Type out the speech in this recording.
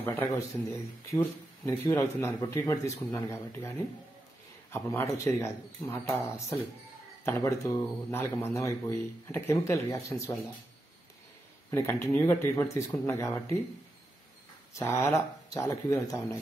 బెటర్గా వస్తుంది. నేను క్యూర్ అవుతున్నాను ఇప్పుడు, ట్రీట్మెంట్ తీసుకుంటున్నాను కాబట్టి. కానీ అప్పుడు మాట వచ్చేది కాదు, మాట అస్సలు తడబడుతూ నాలుక మందం అయిపోయి, అంటే కెమికల్ రియాక్షన్స్ వల్ల. నేను కంటిన్యూగా ట్రీట్మెంట్ తీసుకుంటున్నా కాబట్టి చాలా చాలా క్యూర్ అవుతా ఉన్నాయి.